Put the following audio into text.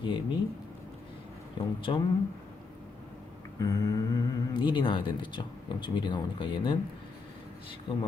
이 0.1이 나와야 된댔죠. 0.1이 나오니까 얘는 시그마.